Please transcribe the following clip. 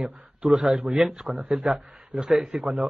Tú lo sabes muy bien, es cuando Celta, es decir, cuando